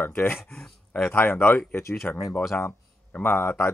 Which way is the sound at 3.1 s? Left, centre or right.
Left.